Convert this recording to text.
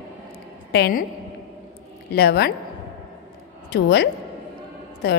10, 11, 12,